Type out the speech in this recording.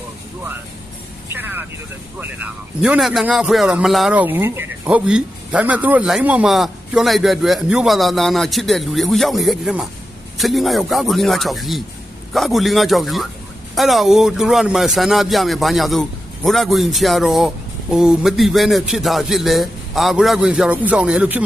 သူတို့ကဖြတ်ထားတာဖြစ်လို့သူတို့ကလည်းလာမှာ မြို့နယ်သံဃာအဖွဲ့ကတော့မလာတော့ဘူး။ဟုတ်ပြီ။ဒါပေမဲ့သူတို့ line ပေါ်မှာပြောလိုက်တဲ့အတွက်အမျိုးဘာသာသာနာချစ်တဲ့လူတွေအခုရောက်နေတယ်ဒီထဲမှာ15ယောက်ကားကို5 6စီးကားကို5 6စီးအဲ့ဒါကိုသူတို့ကဒီမှာဆန္ဒပြမယ်ဘာညာဆိုဗုဒ္ဓဂုံဆရာတော်ဟိုမတိဘဲနဲ့ဖြစ်တာဖြစ်လဲအာဗုဒ္ဓဂုံဆရာတော်ဥဆောင်တယ်လို့ဖြစ်။